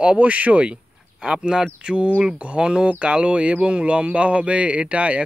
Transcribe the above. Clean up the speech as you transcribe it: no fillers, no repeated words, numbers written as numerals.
অবশ্যই আপনার চুল ঘন, কালো এবং লম্বা হবে, এটা।